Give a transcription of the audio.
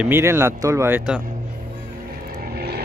Miren la tolva esta.